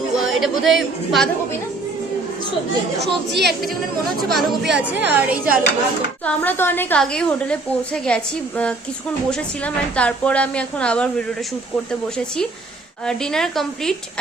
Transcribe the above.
এটা বোধহয় বাঁধাকপি না সবজি, একটা যেখানে মনে হচ্ছে বাঁধাকপি আছে, আর এই যে আলু পোস্ত। তো আমরা তো অনেক আগেই হোটেলে পৌঁছে গেছি, কিছুক্ষণ বসেছিলাম অ্যান্ড তারপর আমি এখন আবার ভিডিওটা শ্যুট করতে বসেছি। Dinner complete.